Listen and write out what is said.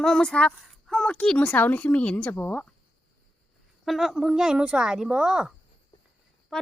ออกมื้อเช้า เฮามากรีดมื้อเช้านี่คือไม่เห็นจ้ะบ่ มันออกเพิ่งใหญ่มื้อสายนี่บ่